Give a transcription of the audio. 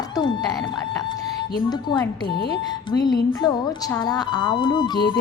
ఉంటాయన్నమాట. ఎందుకు అంటే వీళ్ళ ఇంట్లో చాలా ఆవులు గేదెలు.